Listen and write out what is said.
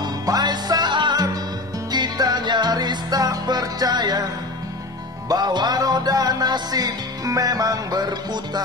Sampai saat kita nyaris tak percaya bahwa roda nasib memang berputar.